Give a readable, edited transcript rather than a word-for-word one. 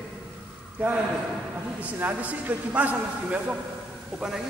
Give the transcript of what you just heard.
Κάναμε αυτή τη συνάντηση, δοκιμάσαμε αυτή τη μέθοδο. Ο Παναγιώτης.